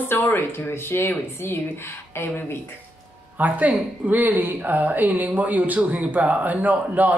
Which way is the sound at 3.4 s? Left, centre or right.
Right.